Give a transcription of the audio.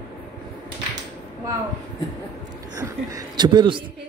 Wow. छुपे रुस्तम।